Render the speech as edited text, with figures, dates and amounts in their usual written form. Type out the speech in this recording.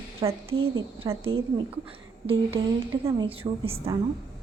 ప్రతీది ప్రతీది మీకు డీటెయిల్డ్గా మీకు చూపిస్తాను.